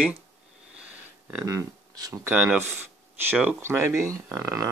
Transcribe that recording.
And some kind of choke maybe, I don't know.